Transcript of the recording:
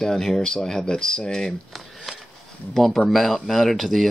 Down here, so I have that same bumper mount mounted to the